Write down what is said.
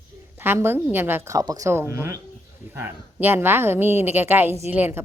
ถามเบิ่งยันว่าเขาปักซองบ่ ขี้ข้าน ยันว่าเฮ้ยมีในใกล้ๆสิแล่นเข้า